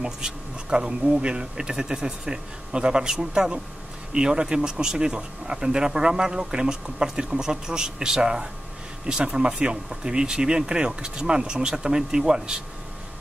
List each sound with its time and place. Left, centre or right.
0.0 s speech: centre